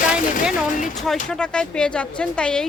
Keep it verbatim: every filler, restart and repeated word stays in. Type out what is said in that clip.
নেবেন, অনলি ছয়শো টাকায় পেয়ে যাচ্ছেন। তাই এই।